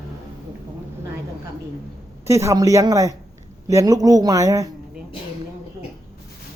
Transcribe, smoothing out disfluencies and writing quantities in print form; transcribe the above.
สูตรของคุณนายทองคำเอง ที่ทำเลี้ยงอะไร เลี้ยงลูกๆมาใช่ไหม เลี้ยงเองเลี้ยงลูก